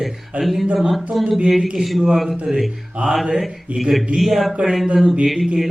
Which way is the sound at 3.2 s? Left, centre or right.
Centre.